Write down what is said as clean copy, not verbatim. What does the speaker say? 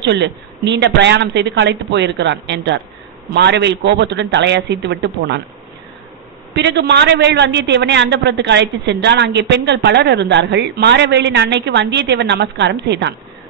சொல்லு, நீண்ட பிரயாணம் செய்து களைத்து போயிருக்கிறான் என்றார். மாரவேல் கோபத்துடன் தலையசைத்து விட்டு போனான். பிறகு மாரவேல் வந்தியத்தேவனை அந்த புறத்துக்கு அழைத்து சென்றான். அங்கே பெண்கள் பலர் இருந்தார்கள். மாரவேலின் அன்னைக்கு வந்தியத்தேவன் நமஸ்காரம் செய்தான்.